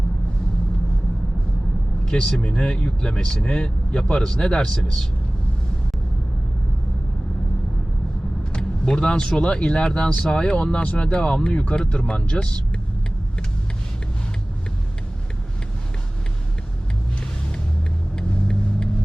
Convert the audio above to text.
Kesimini, yüklemesini yaparız. Ne dersiniz? Buradan sola, ileriden sağa, ondan sonra devamlı yukarı tırmanacağız.